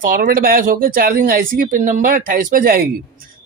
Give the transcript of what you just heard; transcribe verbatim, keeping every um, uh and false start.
Forward bias होकर charging IC की pin number अट्ठाईस पे जाएगी।